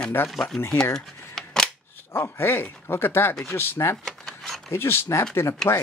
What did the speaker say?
And that button here. Oh, hey, look at that. They just snapped. They just snapped into place.